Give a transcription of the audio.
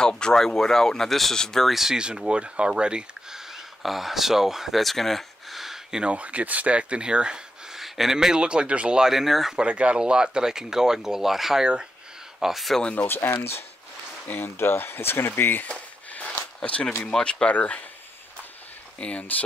Help dry wood out. Now this is very seasoned wood already, so that's gonna, you know, get stacked in here. And it may look like there's a lot in there, but I got a lot that I can go. I can go a lot higher, fill in those ends, and it's gonna be much better. And so.